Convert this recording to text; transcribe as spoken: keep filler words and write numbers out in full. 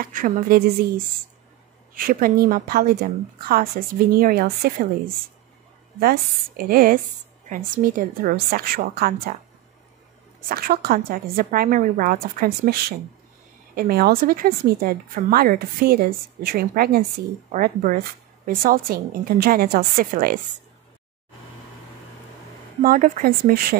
Spectrum of the disease. Treponema pallidum causes venereal syphilis. Thus, it is transmitted through sexual contact. Sexual contact is the primary route of transmission. It may also be transmitted from mother to fetus during pregnancy or at birth, resulting in congenital syphilis. Mode of transmission.